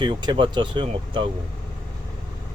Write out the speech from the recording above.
욕해봤자 소용없다고.